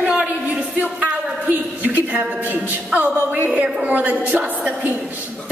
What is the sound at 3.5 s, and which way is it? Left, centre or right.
A woman's voice, right.